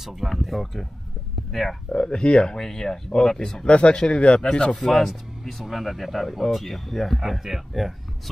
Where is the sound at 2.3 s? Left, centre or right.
Left.